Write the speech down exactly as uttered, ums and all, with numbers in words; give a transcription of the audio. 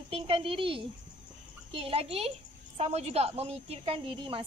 Mementingkan diri. Okey, lagi sama juga memikirkan diri masing.